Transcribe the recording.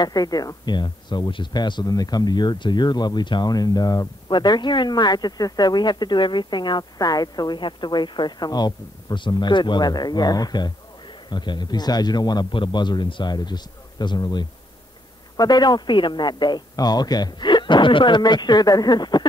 Yes, they do. Yeah, so which is past. So then they come to your lovely town and... Well, they're here in March. It's just that we have to do everything outside, so we have to wait for some Oh, for some nice weather. good weather, yes. Oh, okay. Okay. And besides, you don't want to put a buzzard inside. It just doesn't really... Well, they don't feed them that day. Oh, okay. We want to make sure that it's...